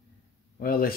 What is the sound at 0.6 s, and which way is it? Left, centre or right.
Speech, left.